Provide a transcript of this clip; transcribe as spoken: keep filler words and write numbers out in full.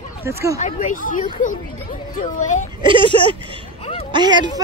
Let's go. I wish you could do it. I had fun.